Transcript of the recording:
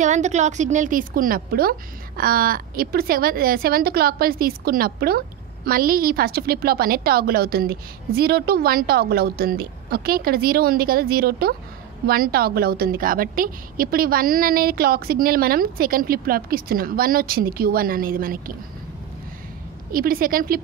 Seventh clock signal తీసుకున్నప్పుడు, ఇప్పుడు seventh clock pulse తీసుకున్నప్పుడు మళ్ళీ ఈ first flip flop అనేది టాగుల్ అవుతుంది, 0 to 1 toggle అవుతుంది. ఓకే, ఇక్కడ 0 ఉంది కదా, 0 to 1 toggle అవుతుంది. కాబట్టి ఇప్పుడు ఈ 1 అనేది క్లాక్ సిగ్నల్ మనం సెకండ్ ఫ్లిప్ ఫ్లాప్కి ఇస్తున్నాం. 1 వచ్చింది Q1 అనేది మనకి. ఇప్పుడు సెకండ్ ఫ్లిప్